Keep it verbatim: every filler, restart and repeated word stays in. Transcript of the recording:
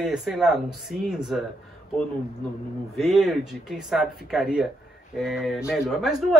Sei lá, num cinza ou num, num, num verde, quem sabe ficaria é, melhor. Mas não